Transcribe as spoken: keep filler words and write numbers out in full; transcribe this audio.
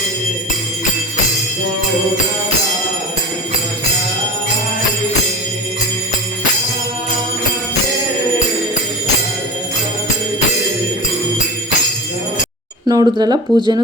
ನೋಡಿದ್ರಲ್ಲ, ಪೂಜೆನೂ.